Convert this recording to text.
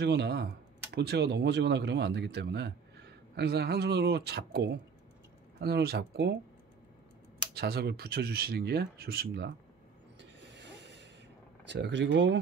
거나 본체가 넘어지거나 그러면 안 되기 때문에 항상 한 손으로 잡고 자석을 붙여 주시는 게 좋습니다. 자, 그리고